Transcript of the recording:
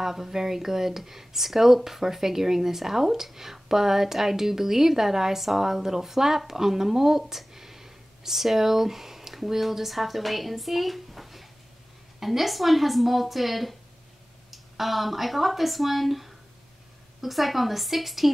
Have a very good scope for figuring this out, but I do believe that I saw a little flap on the molt, so we'll just have to wait and see. And this one has molted. I got this one, looks like on the 16th.